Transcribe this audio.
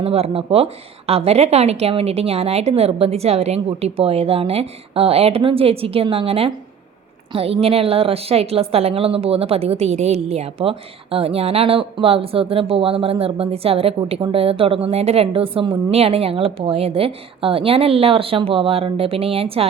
എന്ന് പറഞ്ഞപ്പോൾ അവരെ കാണിക്കാൻ വേണ്ടിയിട്ട് ഞാനായിട്ട് നിർബന്ധിച്ച് അവരെയും കൂട്ടി പോയതാണ്. ഏട്ടനും ചേച്ചിക്കൊന്നും അങ്ങനെ ഇങ്ങനെയുള്ള റഷായിട്ടുള്ള സ്ഥലങ്ങളൊന്നും പോകുന്ന പതിവ് തീരെ ഇല്ല. അപ്പോൾ ഞാനാണ് വാവുത്സവത്തിന് പോകാമെന്ന് പറഞ്ഞ് നിർബന്ധിച്ച് അവരെ കൂട്ടിക്കൊണ്ടുപോയത്. തുടങ്ങുന്നതിന്റെ 2 ദിവസം മുന്നെയാണ് ഞങ്ങൾ പോയത്. ഞാൻ എല്ലാ വർഷവും പോവാറുണ്ട്. പിന്നെ ഞാൻ.